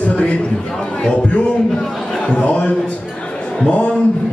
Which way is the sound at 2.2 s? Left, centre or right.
Left.